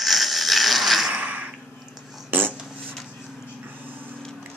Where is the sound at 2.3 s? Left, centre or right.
Right.